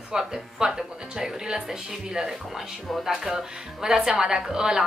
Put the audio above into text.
Foarte, foarte bune ceaiurile astea și vi le recomand și vouă. Dacă vă dați seama, dacă ăla